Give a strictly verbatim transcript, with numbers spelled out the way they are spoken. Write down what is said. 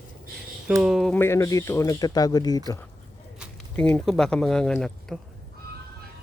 So may ano dito, oh, nagtatago dito. Tingin ko baka manganganak to.